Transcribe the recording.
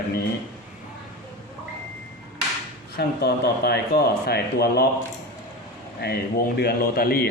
นี้ ขั้นตอนต่อไปก็ใส่ตัวล็อก ไอ้วงเดือนโรตารี่